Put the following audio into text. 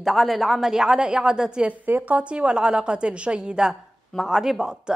على العمل على إعادة الثقة والعلاقة الجيدة مع الرباط.